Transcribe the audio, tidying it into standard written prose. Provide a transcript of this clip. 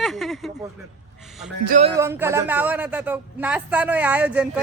Proportionate અને જોયું uncle, અમે આવવાના હતા તો નાસ્તાનું આયોજન.